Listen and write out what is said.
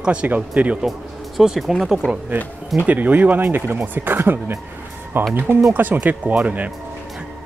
菓子が売ってるよと。正直こんなところで見てる余裕はないんだけども、せっかくなのでね、あ、日本のお菓子も結構あるね。